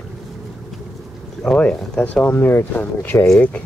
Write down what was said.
Oh yeah, that's all Maritime Archaic.